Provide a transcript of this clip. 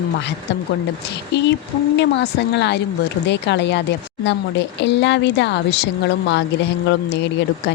മഹത്വം കൊണ്ട് ഈ പുണ്യമാസങ്ങളാരും വെറുതെ കളയാതെ നമ്മുടെ എല്ലാവിധ ആവശ്യങ്ങളും ആഗ്രഹങ്ങളും നേടിയെടുക്കാൻ.